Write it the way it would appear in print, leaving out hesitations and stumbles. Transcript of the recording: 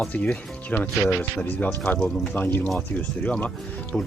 Gibi kilometreler arasında biz biraz kaybolduğumuzdan 26 gösteriyor ama burada.